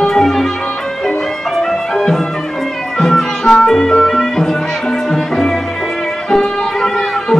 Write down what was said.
(no speech)